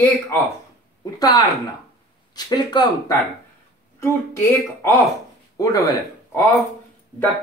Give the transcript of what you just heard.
Take off, उतारना, छिलका उतारना। To take off, OFF, off the।